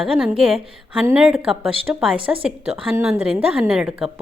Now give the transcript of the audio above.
ಆಗ ನನಗೆ 12 ಕಪ್ಪಷ್ಟು ಪಾಯಸ ಸಿಕ್ತು, 11ರಿಂದ 12 ಕಪ್ಪು.